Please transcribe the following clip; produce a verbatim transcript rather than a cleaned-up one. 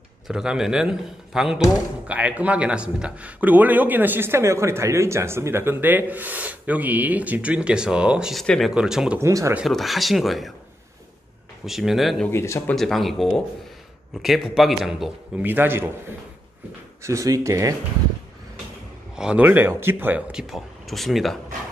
들어가면은 방도 깔끔하게 해놨습니다. 그리고 원래 여기는 시스템 에어컨이 달려있지 않습니다. 근데 여기 집주인께서 시스템 에어컨을 전부 다 공사를 새로 다 하신 거예요. 보시면은 여기 이제 첫 번째 방이고, 이렇게 붙박이장도 미닫이로 쓸 수 있게, 아, 넓네요. 깊어요. 깊어. 좋습니다.